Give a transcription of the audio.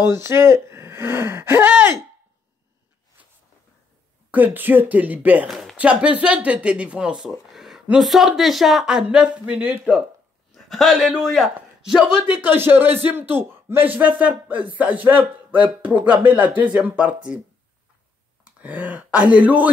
Manger. Hey! Que Dieu te libère. Tu as besoin de délivrance. Nous sommes déjà à 9 minutes. Alléluia. Je vous dis que je résume tout, mais je vais faire ça, je vais programmer la deuxième partie. Alléluia.